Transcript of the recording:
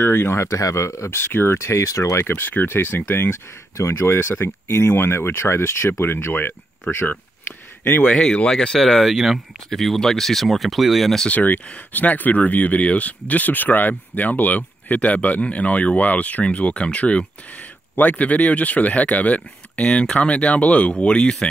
You don't have to have a obscure taste or like obscure tasting things to enjoy this. I think anyone that would try this chip would enjoy it for sure. Anyway, hey, like I said, you know, if you would like to see some more completely unnecessary snack food review videos, just subscribe down below, hit that button, and all your wildest dreams will come true. Like the video just for the heck of it, and comment down below. What do you think?